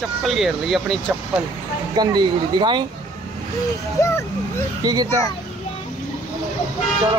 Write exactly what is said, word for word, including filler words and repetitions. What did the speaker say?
चप्पल घेर ली अपनी चप्पल गंदी कुड़ी दिखाई की कितना। चलो।